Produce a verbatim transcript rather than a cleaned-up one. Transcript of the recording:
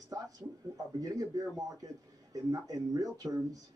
Stocks are beginning a bear market in, not, in real terms.